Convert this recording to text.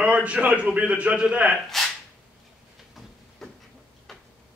Our judge will be the judge of that.